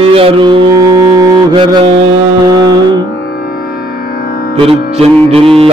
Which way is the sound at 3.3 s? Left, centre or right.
Left.